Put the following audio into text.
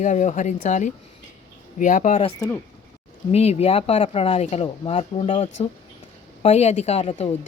వ్యవహరించాలి. వ్యాపారస్తులు మీ వ్యాపార ప్రణాళికలో మార్పులు ఉండవచ్చు. పై అధికారులతో.